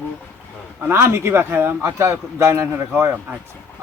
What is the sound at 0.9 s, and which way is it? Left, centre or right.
A man's voice, right.